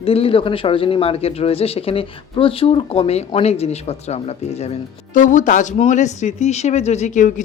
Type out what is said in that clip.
দিল্লির ওখানে সরোজিনী মার্কেট রয়েছে, সেখানে প্রচুর কমে অনেক জিনিসপত্র আমরা পেয়ে যাবেন। তবু তাজমহলের স্মৃতি হিসেবে যদি কেউ কিছু